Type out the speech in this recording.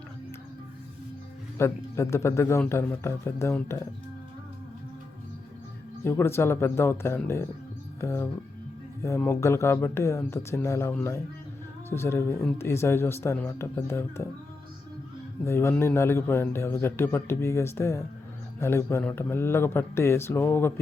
పెద్ద పెద్దగా ఉంటాయి అన్నమాట, పెద్దగా ఉంటాయి. ఇవి కూడా చాలా పెద్ద అవుతాయండి. మొగ్గలు కాబట్టి అంత చిన్న ఇలా ఉన్నాయి. చూసారు, ఇవి ఈ సైజు వస్తాయి అన్నమాట పెద్ద అవుతాయి. ఇవన్నీ నలిగిపోయాయండి. అవి గట్టి పట్టి పీకేస్తే నలిగిపోయాయి అనమాట. మెల్లగా పట్టి స్లోగా.